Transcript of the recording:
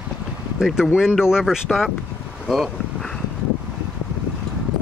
Think the wind will ever stop? Oh.